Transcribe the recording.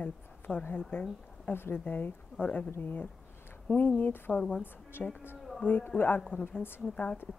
For helping every day or every year. We need for one subject, we are convincing that it.